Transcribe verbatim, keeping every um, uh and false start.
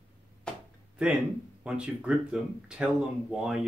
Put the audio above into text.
Then, once you've gripped them, tell them why